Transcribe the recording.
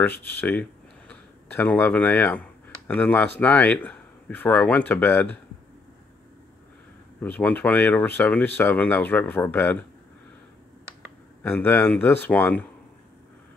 See, 10:11 a.m. And then last night, before I went to bed, it was 128 over 77. That was right before bed. And then this one,